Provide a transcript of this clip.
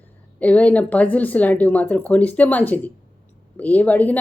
ఏవైనా పజిల్స్ లాంటివి మాత్రం కొనిస్తే మంచిది. ఏవి అడిగినా.